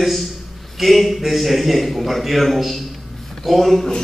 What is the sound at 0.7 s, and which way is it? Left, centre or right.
A man's voice, centre.